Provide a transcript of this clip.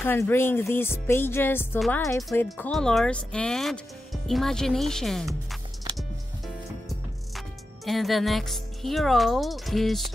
Can bring these pages to life with colors and imagination. And the next hero is